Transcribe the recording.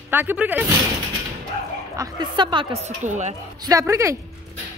Так и прыгай. Ах ты собака сутулая. Сюда прыгай.